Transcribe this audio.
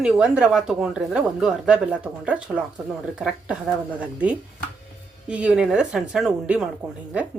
ನೀವು ಒಂದು ರವಾ ತೊಗೊಂಡ್ರಿ ಅಂದ್ರೆ ಒಂದು ಅರ್ಧ ಬೆಲ್ಲ ತೊಗೊಂಡ್ರೆ ಚಲೋ ಆಗ್ತದೆ ನೋಡ್ರಿ. ಕರೆಕ್ಟ್ ಹದ ಬಂದದ ಅಗ್ದಿ. ಈಗ ಇವನೇನದ ಸಣ್ಣ ಸಣ್ಣ ಉಂಡೆ ಮಾಡ್ಕೊಂಡು ಹಿಂಗೆ.